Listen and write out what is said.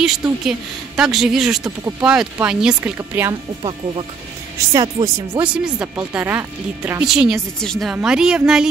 Штуки. Также вижу, что покупают по несколько прям упаковок. 68,80 за 1,5 литра. Печенье затяжное Мария в наличии.